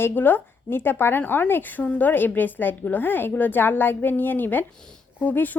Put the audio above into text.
এগুলো নিতে পারেন, অনেক সুন্দর এই ব্রেসলেটগুলো। হ্যাঁ, এগুলো যার লাগবে নিয়ে নেবেন, খুবই।